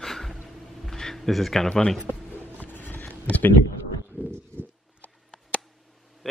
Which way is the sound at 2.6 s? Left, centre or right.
Left.